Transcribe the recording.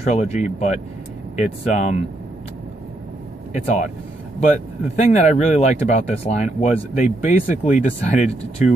Trilogy, but it's odd. But the thing that I really liked about this line was they basically decided to